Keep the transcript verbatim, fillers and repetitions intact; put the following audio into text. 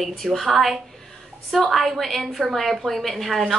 Too high. So I went in for my appointment and had an